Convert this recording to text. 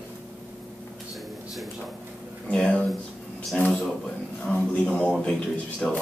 Same result. Yeah, it was same result, but I don't believe in moral victories. We still